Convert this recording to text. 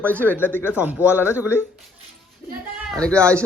पैसे भेटले तिकडे संपवाला ना चुकली. आणि इकडे आयशा.